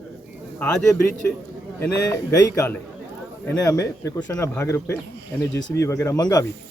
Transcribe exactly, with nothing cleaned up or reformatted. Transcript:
આ જે બ્રિજ છે એને ગઈકાલે એને અમે પ્રિકોશનના ભાગરૂપે એને જેસીબી વગેરે મંગાવી.